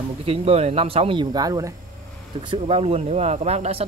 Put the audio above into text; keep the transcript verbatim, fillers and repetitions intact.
Một cái kính bơ này năm sáu mươi nghìn một cái luôn đấy. Thực sự bác luôn, nếu mà các bác đã xác.